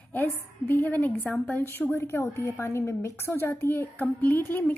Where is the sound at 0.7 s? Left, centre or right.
Left.